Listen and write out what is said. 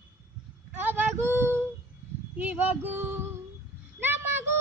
ಅವಗೂ ಇವಗೂ ನಮಗೂ.